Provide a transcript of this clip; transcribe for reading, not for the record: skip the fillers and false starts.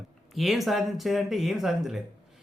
ఏం సాధించారంటే ఏం సాధించలేదు.